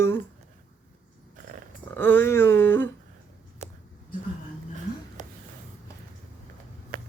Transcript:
아유. 누가 왔나?